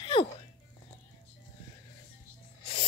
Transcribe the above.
Ow.